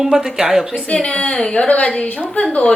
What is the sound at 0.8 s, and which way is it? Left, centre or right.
Speech, left.